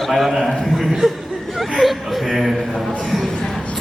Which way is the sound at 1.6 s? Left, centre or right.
Centre.